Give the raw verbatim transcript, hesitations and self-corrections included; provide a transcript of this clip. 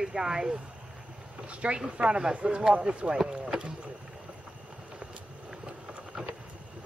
Guys, straight in front of us. Let's walk this way.